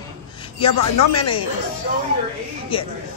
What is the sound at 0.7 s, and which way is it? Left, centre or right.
Speech, left.